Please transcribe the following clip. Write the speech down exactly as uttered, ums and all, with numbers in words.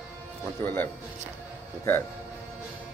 one through eleven. Okay.